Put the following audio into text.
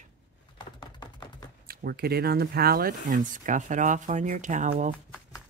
Work it in on the palette and scuff it off on your towel.